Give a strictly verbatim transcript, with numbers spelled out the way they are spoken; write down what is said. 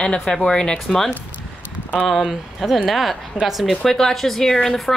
End of February next month. Um, other than that, I got some new quick latches here in the front.